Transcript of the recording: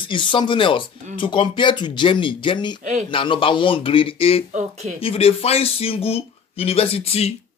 Is something else to compare to Germany. Germany na number one grade A. If they find single university.